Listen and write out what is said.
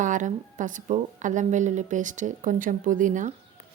కారం, పసుపు, అల్లం వెల్లుల్లి పేస్ట్, కొంచెం పుదీనా.